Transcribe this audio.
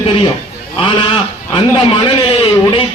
தெரியும். ஆனா அந்த மனநிலையை உடைத்து.